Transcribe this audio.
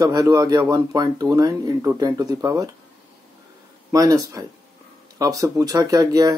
का वैल्यू आ गया 1.29 into 10 to the power -5। आपसे पूछा क्या गया है?